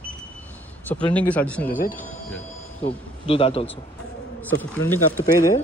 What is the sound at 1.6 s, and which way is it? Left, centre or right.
A man's voice, left.